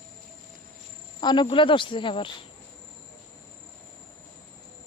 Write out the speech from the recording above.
অনেকগুলো ধরছে আবার।